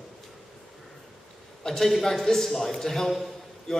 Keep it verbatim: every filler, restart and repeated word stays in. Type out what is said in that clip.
I take you back to this slide to help you.